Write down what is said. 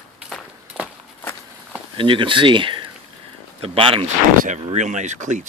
And you can see the bottoms of these have real nice cleats.